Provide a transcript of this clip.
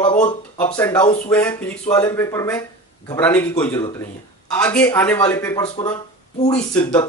बहुत ups and downs हुए हैं फिजिक्स वाले पेपर में, घबराने की कोई जरूरत नहीं है। आगे आने वाले पेपर्स को ना पूरी शिद्दत।